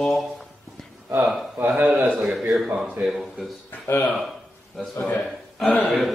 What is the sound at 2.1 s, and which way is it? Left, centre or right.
Speech, centre.